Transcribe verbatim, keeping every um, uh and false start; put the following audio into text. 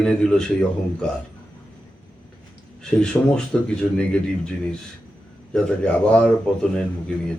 এনে দিল সেই অহংকার, সেই সমস্ত কিছু নেগেটিভ জিনিস যা তাকে আবার পতনের মুখে নিয়ে।